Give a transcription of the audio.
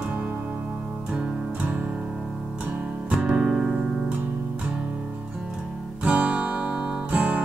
(no speech)